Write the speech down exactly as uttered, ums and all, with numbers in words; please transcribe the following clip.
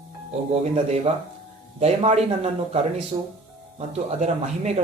ಓ ಗೋವಿಂದ ದೇವ, ದಯಮಾಡಿ ನನ್ನನ್ನು ಕರುಣಿಸು ಮತ್ತು ಅದರ ಮಹಿಮೆಗಳ.